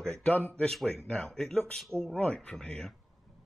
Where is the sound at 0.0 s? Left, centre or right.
Left.